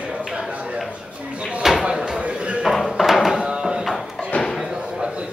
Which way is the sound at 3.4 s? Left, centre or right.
Right.